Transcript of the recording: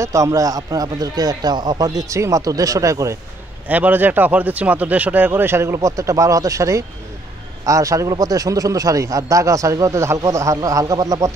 তো আমরা আপনাদেরকে একটা অফার দিচ্ছি মাত্র 150 টাকা করে। এবারে যে একটা অফার দিচ্ছি মাত্র 150 টাকা করে। এই শাড়িগুলো প্রত্যেকটা 12 হাতের শাড়ি, আর শাড়িগুলো প্রত্যেকটা সুন্দর সুন্দর শাড়ি, আর দাগা শাড়িগুলোতে হালকা হালকা পাতলা।